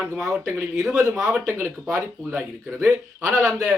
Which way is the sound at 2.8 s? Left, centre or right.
Centre.